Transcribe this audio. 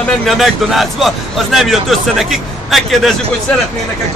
Menni a McDonald'sba, az nem jött össze nekik. Megkérdezzük, hogy szeretnének-e.